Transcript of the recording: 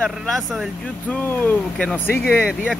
La raza del YouTube que nos sigue día.